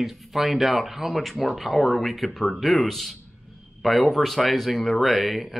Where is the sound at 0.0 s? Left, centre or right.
Centre.